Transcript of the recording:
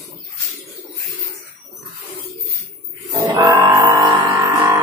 (no speech)